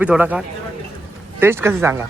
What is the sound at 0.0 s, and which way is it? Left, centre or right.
Speech, centre.